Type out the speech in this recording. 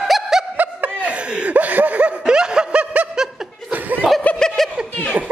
It's nasty.